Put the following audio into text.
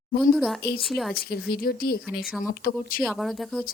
বন্ধুরা, এই ছিল আজকের ভিডিওটি, এখানে সমাপ্ত করছি। আবারও দেখা হচ্ছে।